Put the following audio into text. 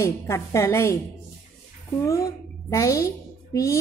கட்டளை. கு tie B.